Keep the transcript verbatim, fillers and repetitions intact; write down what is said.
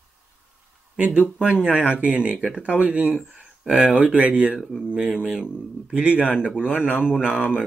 මේ දුක්ඛඤ්ඤාය කියන එකට තව ඉතින් ඔයිට වැඩිය මේ මේ පිළිගන්න පුළුවන් නම්බු නාම.